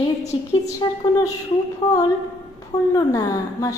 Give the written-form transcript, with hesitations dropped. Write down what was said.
চিকিৎসার কোনো সুফল ফলল না।